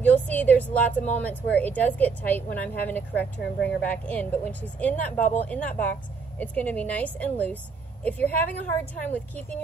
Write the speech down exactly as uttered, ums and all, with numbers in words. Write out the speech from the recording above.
You'll see there's lots of moments where it does get tight when I'm having to correct her and bring her back in, but when she's in that bubble, in that box, it's gonna be nice and loose. If you're having a hard time with keeping